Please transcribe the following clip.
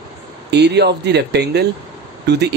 Area of the rectangle to the